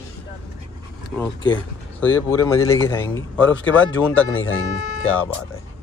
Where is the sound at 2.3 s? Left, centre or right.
Centre.